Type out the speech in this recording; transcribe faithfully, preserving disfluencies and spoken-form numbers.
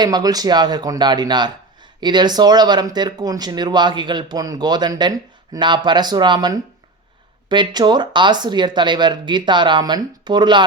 மகிழ்ச்சியாக கொண்டாடினார். இதில் சோழவரம் தெற்கு ஒன்றிய நிர்வாகிகள் பொன் கோதண்டன், நா. பரசுராமன், பெற்றோர் ஆசிரியர் தலைவர் கீதாராமன், பொருளாளர்.